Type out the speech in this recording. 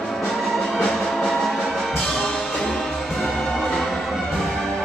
(no speech)